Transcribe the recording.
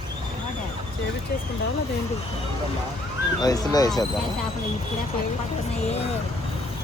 చేపించేసుకుంటావా అదేంటి? రైస్లో వేసేద్దాం. చేపలు ఇప్పుడే పడుతున్నాయి.